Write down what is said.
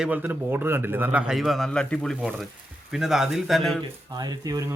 അതേപോലെ തന്നെ ബോർഡർ കണ്ടില്ലേ, നല്ല ഹൈവ, നല്ല അടിപൊളി ബോർഡർ. പിന്നെ അതിൽ തന്നെ 1100.